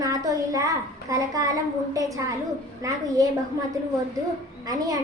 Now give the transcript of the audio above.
నాతో ఇలా కలకాలం ఉంటే చాలు, నాకు ఏ బహుమతులు వద్దు అని.